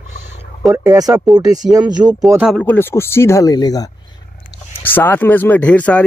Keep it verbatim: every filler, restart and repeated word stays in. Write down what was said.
और ऐसा पोटेशियम जो पौधा बिल्कुल इसको सीधा ले लेगा। साथ में इसमें ढेर सारे।